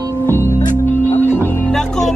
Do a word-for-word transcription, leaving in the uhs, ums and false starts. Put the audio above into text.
Dako.